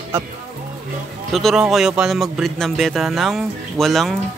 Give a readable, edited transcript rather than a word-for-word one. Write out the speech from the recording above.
Up. Tuturuan ko kayo paano mag-breed ng betta ng walang